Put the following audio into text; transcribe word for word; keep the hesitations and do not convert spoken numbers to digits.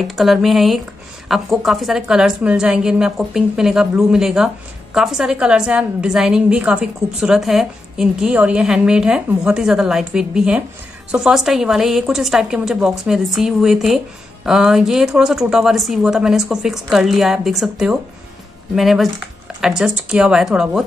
Colour में है एक, आपको काफ़ी सारे कलर्स मिल जाएंगे इनमें, आपको पिंक मिलेगा, ब्लू मिलेगा, काफ़ी सारे कलर्स हैं। डिजाइनिंग भी काफ़ी खूबसूरत है इनकी और ये हैंडमेड है, बहुत ही ज़्यादा लाइट वेट भी है। सो फर्स्ट है ये वाले, ये कुछ इस टाइप के मुझे बॉक्स में रिसीव हुए थे। आ, ये थोड़ा सा टूटा हुआ रिसीव हुआ था, मैंने इसको फिक्स कर लिया है, आप देख सकते हो, मैंने बस एडजस्ट किया हुआ है थोड़ा बहुत।